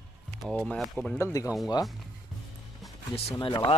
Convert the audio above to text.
और मैं आपको बंडल दिखाऊंगा जिससे मैं लड़ा।